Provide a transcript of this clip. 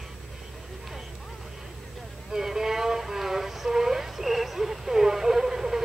And now our scores posted for open.